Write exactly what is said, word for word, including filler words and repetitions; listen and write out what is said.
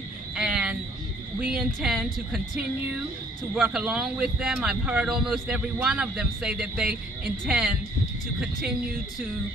And we intend to continue to work along with them. I've heard almost every one of them say that they intend to continue to.